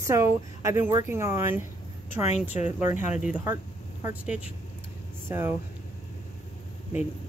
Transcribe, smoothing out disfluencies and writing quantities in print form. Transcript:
So I've been working on trying to learn how to do the heart stitch. So made